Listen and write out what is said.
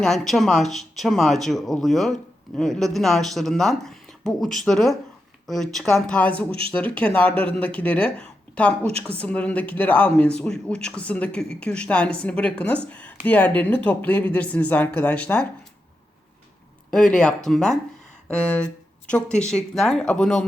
Yani çam ağacı oluyor. Ladin ağaçlarından bu uçları, çıkan taze uçları, kenarlarındakileri, tam uç kısımlarındakileri almayınız. Uç kısımdaki 2-3 tanesini bırakınız. Diğerlerini toplayabilirsiniz arkadaşlar. Öyle yaptım ben. Çok teşekkürler. Abone olmayı